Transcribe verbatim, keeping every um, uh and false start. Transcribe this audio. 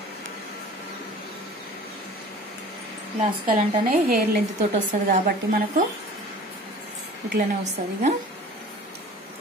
Classical అంటేనే hair length తోటి వస్తుంది కాబట్టి మనకు ఇట్లనే వస్తుంది. ఇక.